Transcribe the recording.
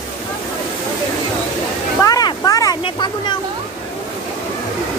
Bora, bora, não é pago não.